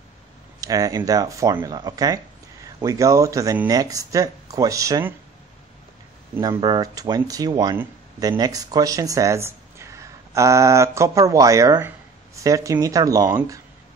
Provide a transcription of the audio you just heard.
in the formula. Okay, we go to the next question, number 21. The next question says, copper wire 30 meter long.